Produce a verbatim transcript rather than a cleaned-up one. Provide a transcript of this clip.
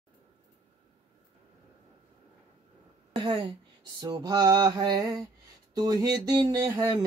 है, सुबह है, तू ही दिन है।